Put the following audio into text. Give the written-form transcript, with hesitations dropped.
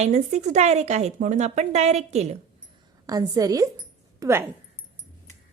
-6 direct आहेत म्हणून आपण डायरेक्ट केलं. Answer is 12.